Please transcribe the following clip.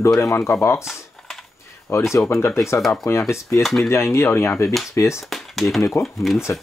Doraemon का box, और इसे ओपन करते के साथ आपको यहाँ पे स्पेस मिल जाएंगी और यहाँ पे भी स्पेस देखने को मिल सकती।